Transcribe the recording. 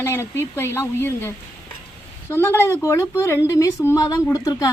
ஏன்னா எனக்கு பீப் கறிலாம் உயிருங்க. சொந்தங்களை, இது கொழுப்பு ரெண்டுமே சும்மா தான் கொடுத்துருக்காங்க.